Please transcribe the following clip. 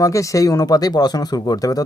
তোমাকে সেই অনুপাতেই পড়াশোনা শুরু করতে হবে। তো।